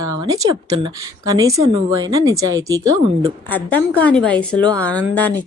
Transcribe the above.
అని చెప్తున్నా. కనీసం నువ్వైనా నిజాయితీగా ఉండు. అర్థం కాని వయసులో ఆనందాన్ని.